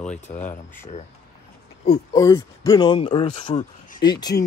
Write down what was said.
Relate to that, I'm sure. Oh, I've been on Earth for 18